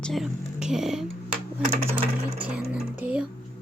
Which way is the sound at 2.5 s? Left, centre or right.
Centre.